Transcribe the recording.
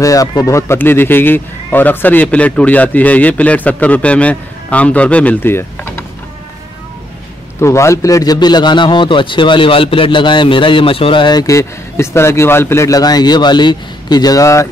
है आपको बहुत पतली दिखेगी और अक्सर ये प्लेट टूट जाती है। ये प्लेट 70 रुपये में आम तौर पे मिलती है। तो वाल प्लेट जब भी लगाना हो तो अच्छे वाली वाल प्लेट लगाएं। मेरा ये मशवरा है कि इस तरह की वाल प्लेट लगाएं, ये वाली की जगह।